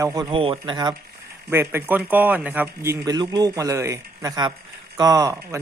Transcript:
โหดๆนะครับ เบสเป็นก้อนๆนะครับ ยิงเป็นลูกๆมาเลยนะครับ ก็วัน